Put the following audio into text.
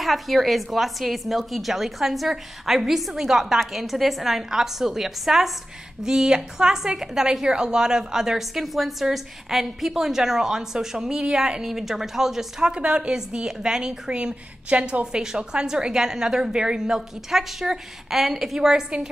Have here is Glossier's Milky Jelly Cleanser. I recently got back into this and I'm absolutely obsessed. The classic that I hear a lot of other skinfluencers and people in general on social media and even dermatologists talk about is the Vanicream Gentle Facial Cleanser. Again, another very milky texture. And if you are a skincare